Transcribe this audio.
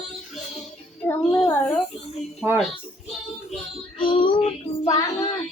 তুমি বলো। হর্স। বানা।